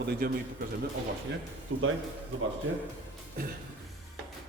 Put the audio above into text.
Podejdziemy i pokażemy. O właśnie, tutaj, zobaczcie.